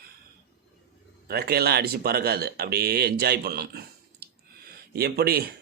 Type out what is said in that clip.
ரெக்கையெல்லாம் அடித்து பறக்காது, அப்படியே என்ஜாய் பண்ணும். எப்படி?